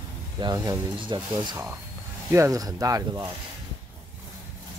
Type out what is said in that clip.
然后像邻居在割草，院子很大，这个 lot。